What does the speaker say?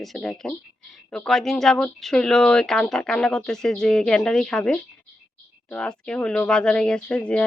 দেখেন। তো কয়দিন যাবৎ হইলো কান্না করতেছে যে গ্যান্ডারি খাবে। তো আজকে হলো বাজারে গেছে, যে।